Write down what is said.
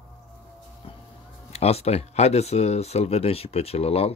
Asta e. Haideți să-l vedem și pe celălalt.